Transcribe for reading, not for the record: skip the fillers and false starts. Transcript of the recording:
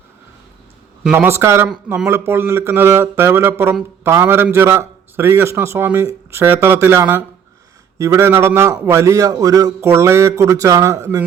നമസ്കാരം. നമ്മളിപ്പോൾ നിൽക്കുന്നത് തേവലപ്പുറം താമരംചിറ ശ്രീകൃഷ്ണസ്വാമി ക്ഷേത്രത്തിലാണ്. ഇവിടെ നടന്ന വലിയ ഒരു കൊള്ളയെക്കുറിച്ചാണ്.